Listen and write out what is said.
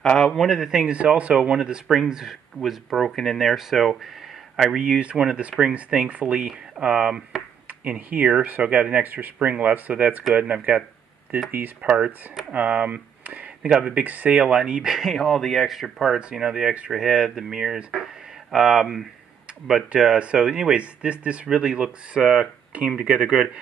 One of the things also, one of the springs was broken in there, so I reused one of the springs, thankfully, in here, so I got an extra spring left, so that's good. And I've got these parts. I think I have a big sale on eBay, all the extra parts, you know, the extra head, the mirrors. So anyways, this really looks, came together good.